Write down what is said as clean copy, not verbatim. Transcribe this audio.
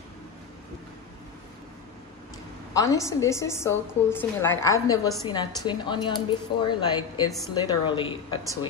Honestly, this is so cool to me. Like, I've never seen a twin onion before. Like, it's literally a twin.